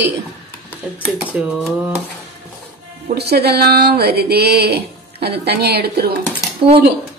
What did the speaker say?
அச்சோ, பிடிச்சதெல்லாம் வருதே, அதை தனியா எடுத்துருவோம். போதும்.